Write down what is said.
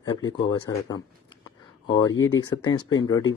Applique हुआ हुआ सारा काम। और ये देख सकते हैं इस पर एम्ब्रॉयडरी।